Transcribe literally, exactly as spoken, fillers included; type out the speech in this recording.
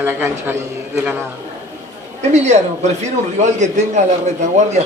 A la cancha y de la nada. Emiliano, ¿prefiere un rival que tenga la retaguardia?